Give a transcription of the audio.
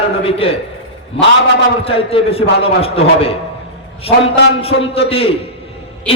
নবীকে মা বাবার চাইতে বেশি ভালোবাসতে হবে। সন্তান সন্ততি।